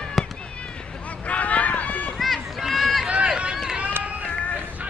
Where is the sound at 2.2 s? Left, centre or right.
Centre.